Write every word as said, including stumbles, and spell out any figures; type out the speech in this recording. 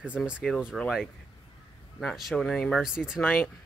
'Cause the mosquitoes were like not showing any mercy tonight.